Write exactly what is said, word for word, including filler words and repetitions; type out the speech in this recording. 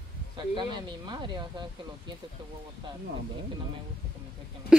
Sacame a mi madre, vas a ver que los dientes te voy a botar. No, hombre, que no me gusta que me saquen los